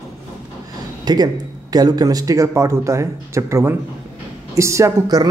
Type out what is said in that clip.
ठीक है, कैलो केमिस्ट्री का पार्ट होता है चैप्टर 1। इससे आपको करना।